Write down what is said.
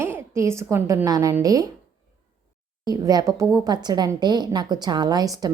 తీసుకుంటున్నానండి. వేప పువ్వు పచ్చడి అంటే నాకు చాలా ఇష్టం.